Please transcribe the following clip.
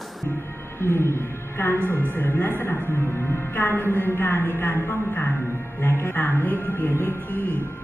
1. การส่งเสริมและสนับสนุน การดำเนินการในการป้องกัน และแก้ตามเลขทะเบียนเลขที่